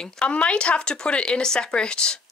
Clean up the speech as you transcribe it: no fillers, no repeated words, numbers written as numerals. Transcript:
I might have to put it in a separate